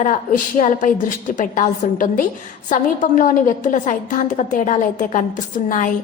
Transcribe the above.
విషయాలపై దృష్టి పెట్టాల్సి ఉంటుంది. సమీపంలోని వ్యక్తుల సైద్ధాంతిక తేడాలు అయితే కనిపిస్తున్నాయి.